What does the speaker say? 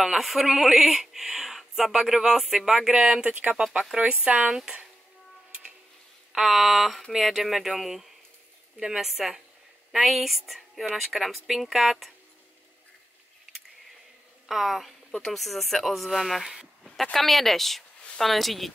Na formuli, zabagroval si bagrem, teďka papa croissant a my jedeme domů. Jdeme se najíst, Jonáška dám spinkat a potom se zase ozveme. Tak kam jedeš, pane řidič?